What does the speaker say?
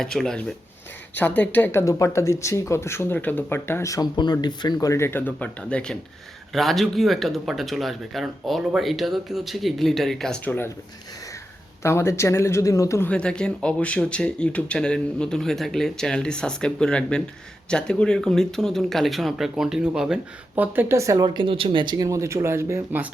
চলে আসবে। সাথে একটা একটা দোপাট্টা দিচ্ছি, কত সুন্দর একটা দোপাট্টা, সম্পূর্ণ ডিফারেন্ট কোয়ালিটির একটা দোপাট্টা। দেখেন রাজকীয় একটা দোপাট্টা চলে আসবে, কারণ অল ওভার এটাতেও কিন্তু হচ্ছে কি গ্লিটারির কাজ চলে আসবে। তো আমাদের চ্যানেলে যদি নতুন হয়ে থাকেন, অবশ্যই হচ্ছে ইউটিউব চ্যানেলে নতুন হয়ে থাকলে চ্যানেলটি সাবস্ক্রাইব করে রাখবেন, যাতে করে এরকম নিত্য নতুন কালেকশন আপনারা কন্টিনিউ পাবেন। প্রত্যেকটা সালোয়ার কিন্তু হচ্ছে ম্যাচিংয়ের মধ্যে চলে আসবে।